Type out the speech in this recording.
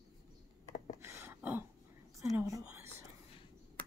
Oh, I know what it was.